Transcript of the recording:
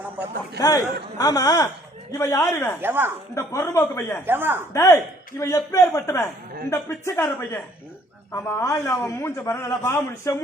டேய், ஆமா, இவன் யாரு இவன்? எவன்? இந்த பொறம்போக்கு பையன். எவன்? டேய், இவன் எப்பேற்பட்டவன்? இந்த பிச்சைக்கார பையன். அவன் ஆள், அவன் மூஞ்ச பாரு, நல்லா வாமுனி.